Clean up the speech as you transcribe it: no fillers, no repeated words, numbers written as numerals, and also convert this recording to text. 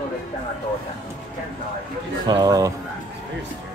Oh.